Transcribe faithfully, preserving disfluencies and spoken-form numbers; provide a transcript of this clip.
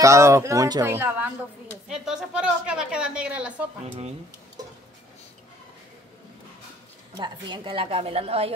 Lo Punche, estoy lavando, fíjese. Entonces por eso que va a quedar negra la sopa. Uh-huh. Va, fíjense que la Camila andaba.